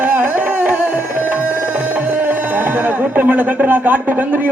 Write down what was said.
கூட்டமில்ல தட்டுனா காட்டு கந்திரி.